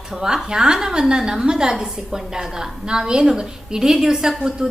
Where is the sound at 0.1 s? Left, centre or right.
Centre.